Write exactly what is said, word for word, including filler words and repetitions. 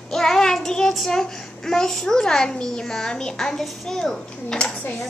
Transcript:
Yeah, I have to get some my food on me, Mommy, on the food.